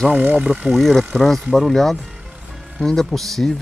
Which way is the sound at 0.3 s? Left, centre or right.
Right.